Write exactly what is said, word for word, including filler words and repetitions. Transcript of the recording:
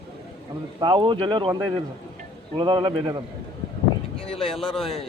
ಅಂದ್ರೆ ತಾವು ಜೊಲ್ಲೆಯವ್ರು ಒಂದೇ ಇದ್ದೀರಿ ಸರ್, ಉಳಿದವರೆಲ್ಲ ಬೇರೆ ಅದ. ಹಂಗೇನಿಲ್ಲ, ಎಲ್ಲರೂ.